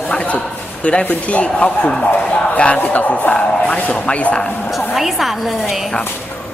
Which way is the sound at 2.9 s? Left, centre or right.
Left.